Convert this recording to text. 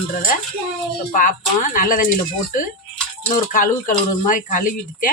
இப்போ பார்ப்போம். நல்ல தண்ணியில் போட்டு இன்னொரு கழுவுறது மாதிரி கழுவிட்டுட்டேன்.